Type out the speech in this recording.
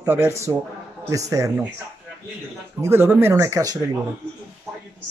Verso l'esterno. Quindi quello per me non è calcio di rigore.